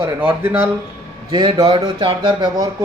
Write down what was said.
করেন। অরিজিনাল যে ডয়েডো চার্জার ব্যবহার।